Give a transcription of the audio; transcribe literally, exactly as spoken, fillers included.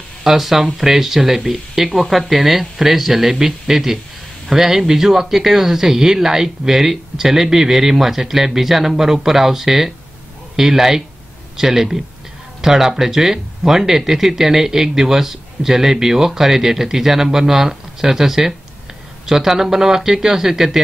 Some fresh jalebi. એક વખત તેણે ફ્રેશ જલેબી લીધી. હવે અહીં બીજું વાક્ય કયું હશે? He like very jalebi very much, એટલે બીજા નંબર ઉપર આવશે હી લાઈક જલેબી. થર્ડ આપણે જોઈએ, વન ડે, તેથી તેણે એક દિવસ જલેબીઓ ખરીદી, એટલે ત્રીજા નંબરનો આન્સર થશે. ચોથા નંબરનો વાક્ય કયો છે કે?